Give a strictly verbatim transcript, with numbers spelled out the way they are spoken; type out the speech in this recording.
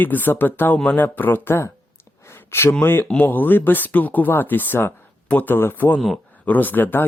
Запитав мене про те, чи ми могли би спілкуватися по телефону, розглядаючи.